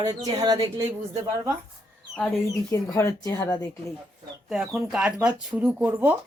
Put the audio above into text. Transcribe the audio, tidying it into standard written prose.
ঘরের চেহারা দেখলেই বুঝতে পারবা, আর এই দিকের ঘরের চেহারা দেখলেই। তো এখন কাজ বাজ শুরু করব।